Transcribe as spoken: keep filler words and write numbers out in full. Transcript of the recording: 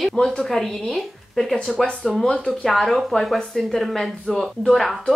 Molto carini, perché c'è questo molto chiaro, poi questo intermezzo dorato.